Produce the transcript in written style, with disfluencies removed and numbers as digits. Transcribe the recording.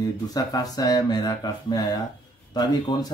दूसरा कास्ट से आया, मेरा कास्ट में आया, तो अभी कौन सा